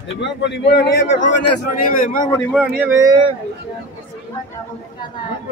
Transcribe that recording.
De mango, limón, nieve, jóvenes, una nieve, de mango, limón, nieve.